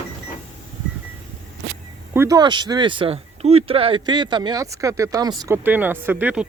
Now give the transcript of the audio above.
Куй дощ, дивися, туй треба йти, там яцкати, там скотина сидить.